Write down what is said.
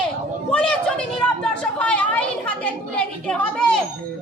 Police যদি নীরব দর্শক হয়, আইন হাতে তুলে নিতে হবে।